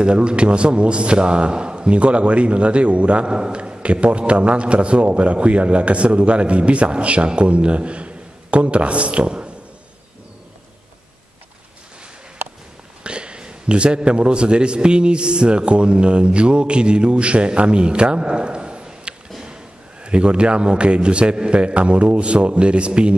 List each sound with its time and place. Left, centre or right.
0.0 s a man's voice: right
3.3 s a man's voice: right
13.0 s a man's voice: right